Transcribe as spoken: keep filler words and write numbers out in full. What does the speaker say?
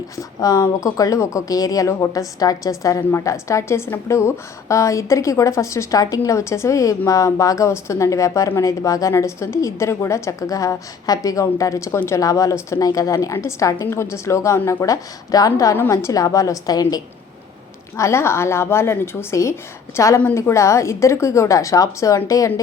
ఒక్కొక్కళ్ళు ఒక్కొక్క ఏరియాలో హోటల్స్ స్టార్ట్ చేస్తారనమాట. స్టార్ట్ చేసినప్పుడు ఇద్దరికి కూడా ఫస్ట్ స్టార్టింగ్లో వచ్చేసి మా బాగా వస్తుందండి, వ్యాపారం అనేది బాగా నడుస్తుంది. ఇద్దరు కూడా చక్కగా హ్యాపీగా ఉంటారు, కొంచెం లాభాలు వస్తున్నాయి కదా అని. అంటే స్టార్టింగ్ కొంచెం స్లోగా ఉన్నా కూడా రాను రాను మంచి లాభాలు వస్తాయండి. అలా ఆ లాభాలను చూసి చాలామంది కూడా ఇద్దరికి కూడా షాప్స్ అంటే అండి.